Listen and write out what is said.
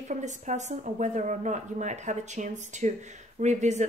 From this person, or whether or not you might have a chance to revisit.